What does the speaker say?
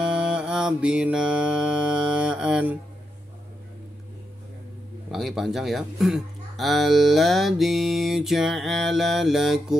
Binaan. Ulangi panjang ya. Alladzi ja'ala lakum.